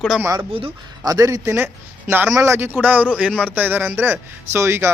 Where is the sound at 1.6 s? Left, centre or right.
Right.